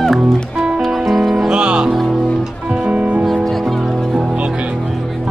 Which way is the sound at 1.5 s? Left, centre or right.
Centre.